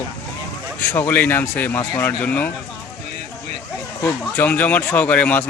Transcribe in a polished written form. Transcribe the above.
সকলেই নামছে মাছ মারার জন্য। খুব জমজমাট সহকারে মাছ।